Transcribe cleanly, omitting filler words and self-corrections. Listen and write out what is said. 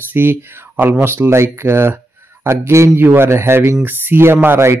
See, almost like again you are having CMRIT.